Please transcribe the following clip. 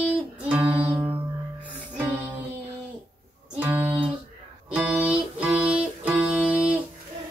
D C D E E E.